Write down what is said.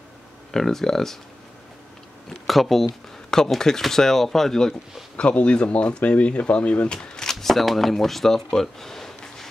There it is, guys. Couple kicks for sale. I'll probably do like a couple of these a month maybe, if I'm even selling any more stuff, but.